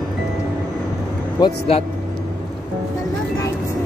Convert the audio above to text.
What's that? Malunggay.